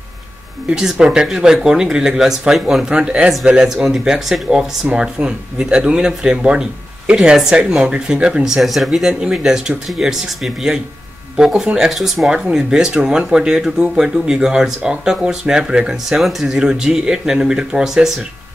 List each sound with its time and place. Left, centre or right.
0.7 s speech: centre
2.9 s speech: right
8.5 s speech: centre
12.5 s speech: centre
16.2 s speech: centre